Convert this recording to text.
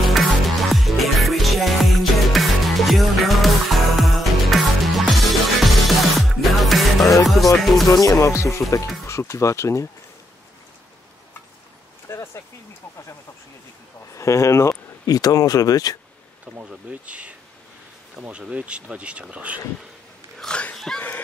If we change it, you'll know how. Ale chyba dużo nie ma w suszu takich poszukiwaczy, nie? Teraz jak filmik pokażemy, to przyjedzie kilka osób. No i to może być? To może być 20 groszy.